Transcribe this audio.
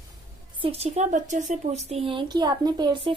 शिक्षिका बच्चों से पूछती हैं कि आपने पेड़ से